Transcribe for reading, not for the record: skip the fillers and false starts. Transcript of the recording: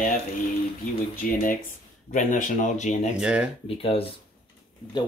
I have a Buick GNX, Grand National GNX, because the